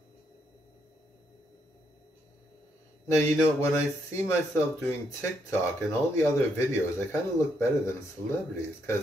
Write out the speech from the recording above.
Now, you know, when I see myself doing TikTok and all the other videos, I kind of look better than celebrities because